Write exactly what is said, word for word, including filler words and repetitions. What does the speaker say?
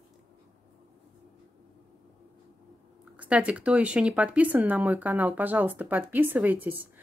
Кстати, кто еще не подписан на мой канал, пожалуйста, подписывайтесь.